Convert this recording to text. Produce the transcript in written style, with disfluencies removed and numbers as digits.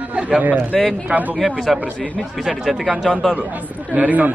Yang penting kampungnya bisa bersih. Ini bisa dijadikan contoh loh dari kampung.